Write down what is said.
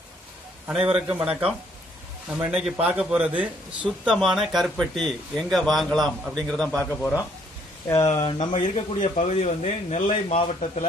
அனைவருக்கும் வணக்கம். நம்ம இன்னைக்கு பார்க்க போறது சுத்தமான கருப்பட்டி எங்க வாங்கலாம் அப்படிங்கிறத பார்க்க போறோம். நம்ம இருக்கக்கூடிய பகுதி வந்து நெல்லை மாவட்டத்தில்.